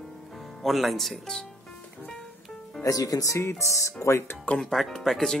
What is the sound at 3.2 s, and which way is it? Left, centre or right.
Speech, left.